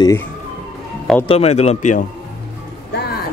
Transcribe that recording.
Olha o tamanho do lampião.